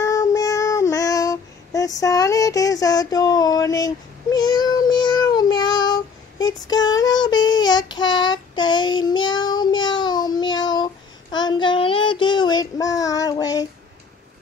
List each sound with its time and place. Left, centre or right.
0.0 s child singing: centre